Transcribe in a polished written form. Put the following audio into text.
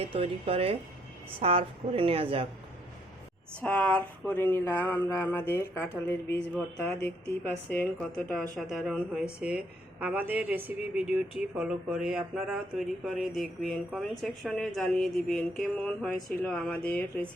তৈরি করে সার্ভ করে নেওয়া যাক। সার্ভ করে নিলাম আমরা আমাদের কাঁঠালের বীজ ভর্তা। দেখতেই পাচ্ছেন কতটা অসাধারণ হয়েছে। আমাদের রেসিপি ভিডিওটি ফলো করে আপনারাও তৈরি করে দেখবেন, কমেন্ট সেকশনে জানিয়ে দিবেন কেমন হয়েছিল আমাদের রেসিপি।